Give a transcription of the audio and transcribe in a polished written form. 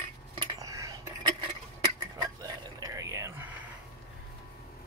Drop that in there again.